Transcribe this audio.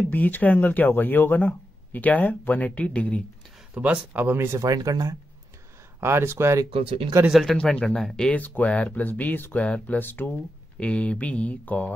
बीच का एंगल क्या होगा, ये होगा ना, ये क्या है 180 डिग्री। तो बस अब हमें इसे फाइंड करना है। Are square equals, इनका रिजल्टेंट फाइंड करना है, A square plus B square plus 2ab cos।